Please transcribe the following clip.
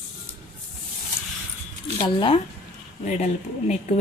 గల్లా వెడల్పు, నెక్.